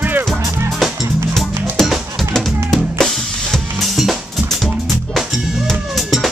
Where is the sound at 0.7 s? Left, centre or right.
Centre.